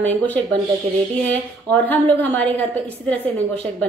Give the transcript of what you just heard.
Mango shake बन करके ready है और हम लोग हमारे घर पर इसी तरह से मैंगो शेक।